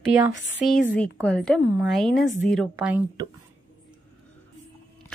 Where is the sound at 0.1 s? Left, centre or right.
Centre.